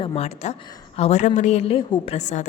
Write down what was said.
ಮಾಡ್ತಾ ಅವರ ಮನೆಯಲ್ಲೇ ಹೂ ಪ್ರಸಾದ.